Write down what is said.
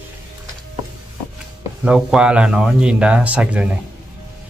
Lâu qua là nó nhìn đã sạch rồi này.